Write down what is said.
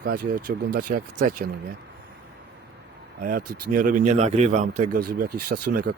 Słuchacie czy oglądacie, jak chcecie, no nie? A ja tu nie robię, nie nagrywam tego, żeby jakiś szacunek.